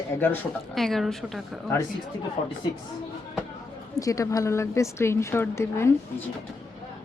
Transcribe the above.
1100 টাকা। 1100 টাকা। 36 থেকে 46। যেটা ভালো লাগবে স্ক্রিনশট দিবেন। এই যে।